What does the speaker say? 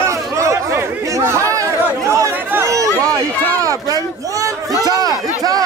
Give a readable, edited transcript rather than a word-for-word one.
He tired. Why? He tired, baby. He tired. He tired.